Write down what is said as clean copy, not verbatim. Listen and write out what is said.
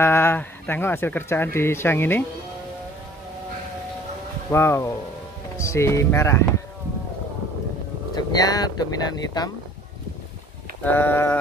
Tengok hasil kerjaan di siang ini. Wow, si merah. Joknya dominan hitam.